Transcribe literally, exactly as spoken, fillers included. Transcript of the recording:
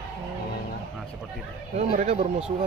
Nah, seperti itu. Memang mereka bermusuhan.